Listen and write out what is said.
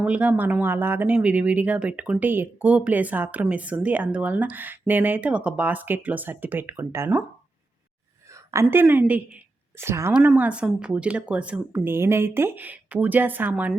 మామూలుగా మనం అలాగనే విడివిడిగా పెట్టుకుంటే ఎక్కువ ప్లేస్ ఆక్రమిస్తుంది. అందువలన నేనైతే ఒక బాస్కెట్లో సర్ది పెట్టుకుంటాను. అంతేనండి. శ్రావణ మాసం పూజల కోసం నేనైతే పూజా సామాన్ని.